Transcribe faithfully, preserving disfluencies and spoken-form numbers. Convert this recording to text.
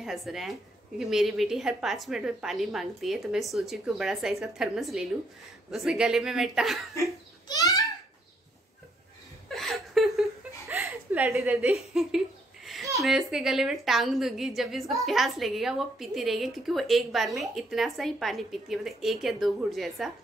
हंस रहे हैं क्योंकि मेरी बेटी हर पाँच मिनट में पानी मांगती है, तो मैं सोची कि बड़ा साइज का थर्मस ले लूँ, उसके गले में मैं टांग लाडी इधर देख, मैं इसके गले में टांग दूंगी, जब भी इसको प्यास लगेगा वो पीती रहेगी, क्योंकि वो एक बार में इतना सा ही पानी पीती है, मतलब एक या दो घूंट जैसा।